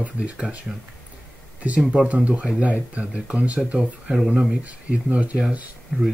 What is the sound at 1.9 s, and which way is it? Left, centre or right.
Speech, right.